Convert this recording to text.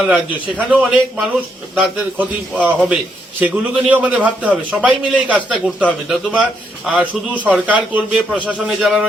রাজ্য, সেখানেও অনেক মানুষ তাদের ক্ষতি হবে, সেগুলোকে নিয়েও আমাদের ভাবতে হবে। সবাই মিলে এই কাজটা করতে হবে, নতুবা শুধু সরকার করবে, প্রশাসনে যারা।